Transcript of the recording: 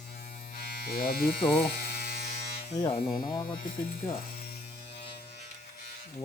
Kaya dito, ayan, no, nakakatipid ka.